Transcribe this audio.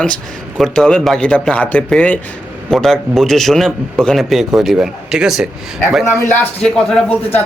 করতে হবে, বাকিটা আপনি হাতে পেয়ে প্রোডাক্ট বুঝে শুনে ওখানে পে করে দিবেন, ঠিক আছে? এখন আমি লাস্ট যে কথাটা বলতে চাচ্ছি।